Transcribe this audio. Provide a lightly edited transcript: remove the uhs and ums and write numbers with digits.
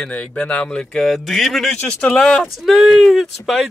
Ik ben namelijk 3 minuutjes te laat. Nee, het spijt.